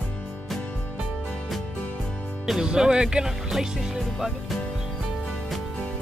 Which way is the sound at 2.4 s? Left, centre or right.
Centre.